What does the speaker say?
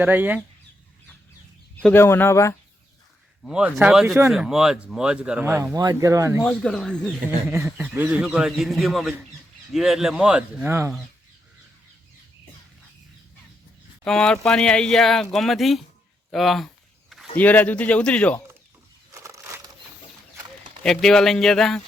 કરાવીએ. શું કેવું ના બા? મોજ. મોજ ચા પીશો ને? છે, મોજ મોજ કરવાની. હા, મોજ કરવાની. મોજ કરવાની. બીજું શું કરે જિંદગીમાં? જીવે એટલે મોજ. હા, તો મારા પાણી આવી ગયા ગમથી. તો યુવરાજ ઉતરી જાઓ, ઉતરી જાઓ. એક્ટિવા લઈને ગયા હતા.